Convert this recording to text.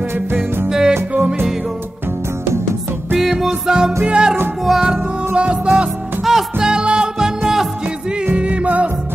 Vente conmigo. Subimos a un viejo cuarto los dos, hasta el alba nos quisimos.